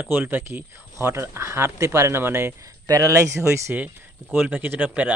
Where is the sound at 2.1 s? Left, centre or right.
Right.